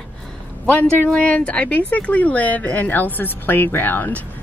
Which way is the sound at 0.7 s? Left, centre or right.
Left.